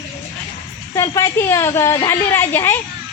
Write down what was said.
चल पाय ती झाली राजी आहे.